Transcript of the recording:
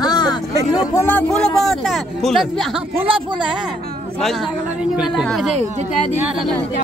हाँ, न्यू फूला फूल वोट है। फुल। हाँ, फूला फूल है। बिल्कुल।